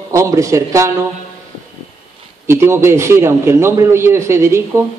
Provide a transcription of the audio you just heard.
Hombre cercano, y tengo que decir, aunque el nombre lo lleve Federico,